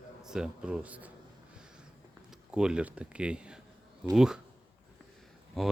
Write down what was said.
Це просто колір такий. Ух!